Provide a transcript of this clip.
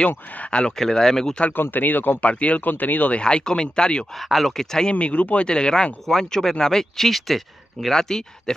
A los que le dais me gusta al contenido, compartir el contenido, dejáis comentarios, a los que estáis en mi grupo de Telegram, Juancho Bernabé Chistes, gratis de